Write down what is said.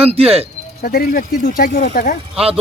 विनंती आहे. सदरील व्यक्ती दुचाकीवर होता का? हा.